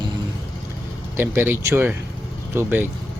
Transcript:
Temperature tubig.